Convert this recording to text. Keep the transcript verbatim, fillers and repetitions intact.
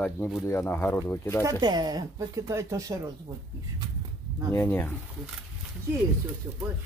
Не буду я на огород викидати. Та де? Викидай, то ще розводніш. Ні-ні. Є ось, ось, бачиш.